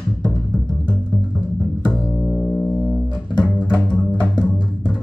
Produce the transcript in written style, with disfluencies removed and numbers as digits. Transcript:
(no speech)